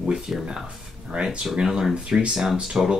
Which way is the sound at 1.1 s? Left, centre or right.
Right.